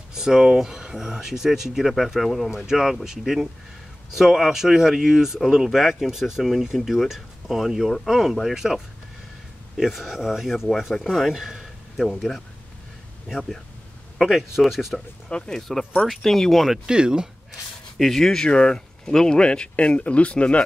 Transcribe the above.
So she said she'd get up after I went on my jog, but she didn't. So I'll show you how to use a little vacuum system, and you can do it on your own by yourself. If you have a wife like mine, they won't get up and help you. Okay, so let's get started. Okay, so the first thing you want to do is use your little wrench and loosen the nut.